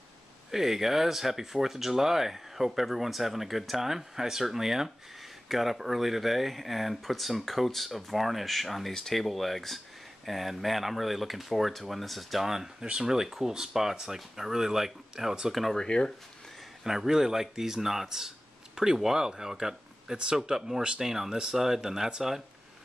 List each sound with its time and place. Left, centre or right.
0.5 s speech: centre
15.7 s speech: centre
16.8 s speech: centre